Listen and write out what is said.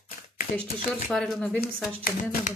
Peștișor, soare, lună, Venus, ascendent,